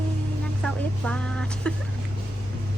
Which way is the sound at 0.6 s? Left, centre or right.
Centre.